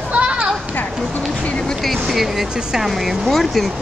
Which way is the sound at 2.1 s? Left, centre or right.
Centre.